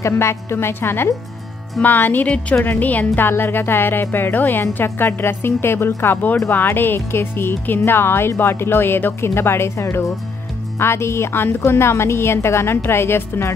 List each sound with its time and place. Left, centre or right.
0.0 s speech: left